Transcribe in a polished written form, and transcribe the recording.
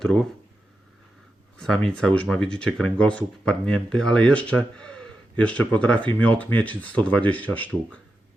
Samica już ma, widzicie, kręgosłup padnięty, ale jeszcze potrafi miód mieć 120 sztuk.